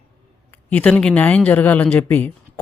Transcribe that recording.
ఇతనికి న్యాయం జరగాలని చెప్పి.